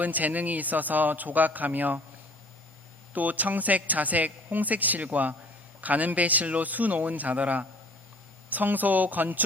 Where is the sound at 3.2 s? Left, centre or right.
Right.